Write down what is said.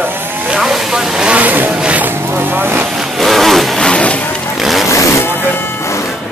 Raus.